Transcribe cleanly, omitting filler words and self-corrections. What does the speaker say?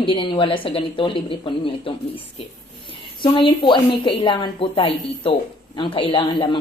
Hindi naniwala sa ganito, libre po ninyo itong i-skip. So ngayon po ay may kailangan po tayo dito. Ang kailangan lamang